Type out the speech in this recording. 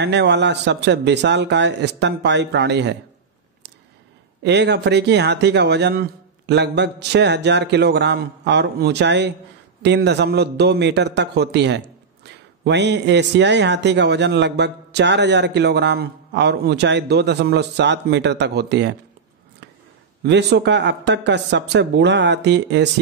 रहने वाला सबसे विशालकाय स्तनपायी प्राणी है। एक अफ्रीकी हाथी का वजन लगभग 6000 किलोग्राम और ऊंचाई 3.2 मीटर तक होती है। वहीं एशियाई हाथी का वजन लगभग 4000 किलोग्राम और ऊंचाई 2.7 मीटर तक होती है। विश्व का अब तक का सबसे बूढ़ा हाथी एशिया।